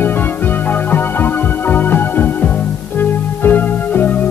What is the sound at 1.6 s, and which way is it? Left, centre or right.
Music, left.